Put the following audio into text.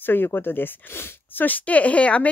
そういうことです。そして、アメ